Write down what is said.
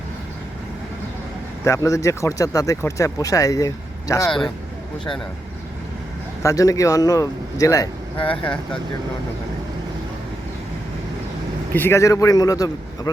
তা আপনাদের যে খরচা, তাতে খরচা পোষায় এই যে চাষ করে? না, না, পোষায় না। তার জন্য কি অন্য জেলায়? হ্যাঁ, তার জন্য অন্যখানে। কৃষিকাজের উপরেই মূলত আপনার।